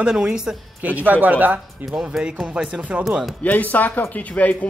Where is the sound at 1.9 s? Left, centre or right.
Centre.